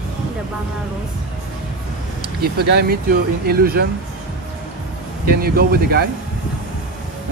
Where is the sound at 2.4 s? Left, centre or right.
Right.